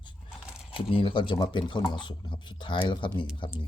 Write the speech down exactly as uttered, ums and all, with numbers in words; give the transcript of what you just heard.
ชุดนี้แล้วก็จะมาเป็นข้าวเหนียวสุกนะครับ สุดท้ายแล้วครับนี่ครับนี่